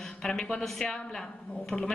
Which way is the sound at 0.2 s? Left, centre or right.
Centre.